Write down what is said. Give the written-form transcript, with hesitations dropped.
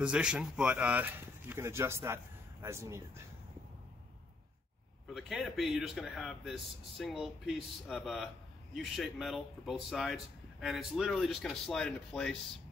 position, but you can adjust that as you need it. For the canopy, you're just going to have this single piece of U-shaped metal for both sides, and it's literally just going to slide into place.